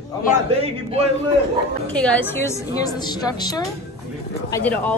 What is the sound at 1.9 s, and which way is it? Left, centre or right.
A woman's voice, centre.